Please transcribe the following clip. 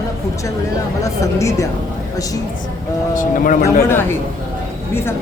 पुढच्या वेळेला आम्हाला संधी द्या अशी नमन मंडळ. नमन आहे. मी सांगतो.